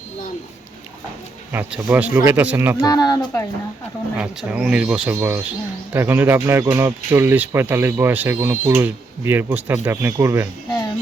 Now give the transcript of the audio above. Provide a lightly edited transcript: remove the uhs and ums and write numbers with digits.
আচ্ছা, বয়স লুকাইতেছেন না তো? না না না, লোকাই না, 18-19। আচ্ছা, 19 বছর বয়স। তো এখন যদি আপনার কোনো 40-45 বয়সের কোনো পুরুষ বিয়ের প্রস্তাব দেয়, আপনি করবেন? হ্যাঁ।